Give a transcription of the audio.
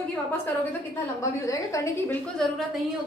कि वापस करोगे तो कितना लंबा भी हो जाएगा, करने की बिल्कुल जरूरत नहीं होती।